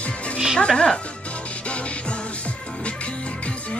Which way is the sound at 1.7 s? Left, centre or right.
Left.